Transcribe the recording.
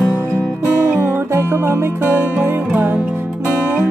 ผู้ใดเข้ามาไม่เคยไว้วันเหมือน